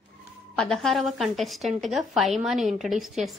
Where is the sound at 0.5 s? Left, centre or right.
Centre.